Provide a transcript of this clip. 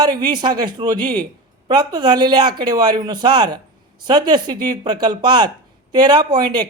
20 August रोजी प्राप्त झालेल्या आकडेवारीनुसार सद्यस्थितीत प्रकल्पात 13.